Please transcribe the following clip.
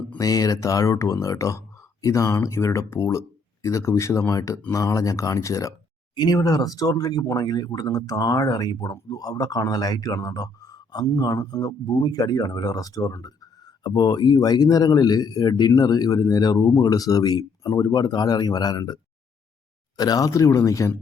നേരെ താഴോട്ട് വന്നു കേട്ടോ. ഇതാണ് ഇവരുടെ പൂള്. ഇതൊക്കെ വിശദമായിട്ട് നാളെ ഞാൻ കാണിച്ചു തരാം. ഇനി ഇവരുടെ റെസ്റ്റോറൻറ്റിലേക്ക് പോകണമെങ്കിൽ ഇവിടെ നിന്ന് താഴെ ഇറങ്ങി പോകണം. അവിടെ കാണുന്ന ലൈറ്റ് കാണുന്നുണ്ടോ? അങ്ങാണ്, അങ്ങ് ഭൂമിക്കടിയിലാണ് ഇവരുടെ റെസ്റ്റോറൻറ്റ്. അപ്പോൾ ഈ വൈകുന്നേരങ്ങളിൽ ഡിന്നർ ഇവർ നേരെ റൂമുകൾ സെർവ് ചെയ്യും. കാരണം ഒരുപാട് താഴെ ഇറങ്ങി വരാനുണ്ട്. രാത്രി ഇവിടെ നിൽക്കാൻ.